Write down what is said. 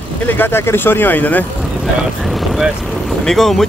Aquele gato é aquele chorinho ainda, né? Amigo, muito